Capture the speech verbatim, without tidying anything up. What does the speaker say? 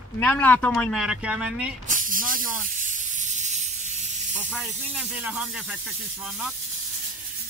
Nem látom, hogy merre kell menni. Nagyon... Hoppá, itt mindenféle hangeffektek is vannak.